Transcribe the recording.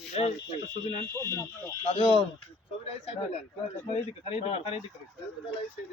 কাজল। এইদিকে, এইদিকে, এইদিকে।